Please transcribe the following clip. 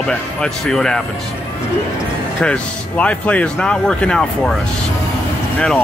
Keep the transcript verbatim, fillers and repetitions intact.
Bet. Let's see what happens. Because live play is not working out for us at all.